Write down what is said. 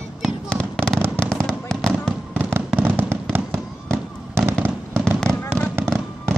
Beautiful.